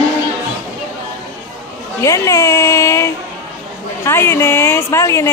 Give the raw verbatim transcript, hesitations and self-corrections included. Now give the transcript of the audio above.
Yene! Hi, Yene! Smile, Yene!